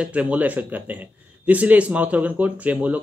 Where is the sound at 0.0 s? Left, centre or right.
Centre.